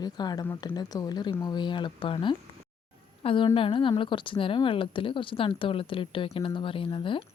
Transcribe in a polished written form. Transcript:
കാടമുട്ടന്റെ തോല് റിമൂവ് ചെയ്യാൻ എളുപ്പമാണ്. അതുകൊണ്ടാണ് നമ്മൾ കുറച്ച് നേരം വെള്ളത്തിൽ, കുറച്ച് തണുത്ത വെള്ളത്തിൽ ഇട്ട് വെക്കണമെന്ന് പറയുന്നത്.